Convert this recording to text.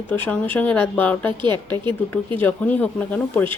তো সঙ্গে সঙ্গে রাত 12টা কি 1টা কি 2টো কি যখনই হোক না কেন পরিষ্কার।